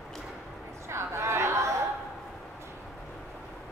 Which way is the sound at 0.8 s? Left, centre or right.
Right.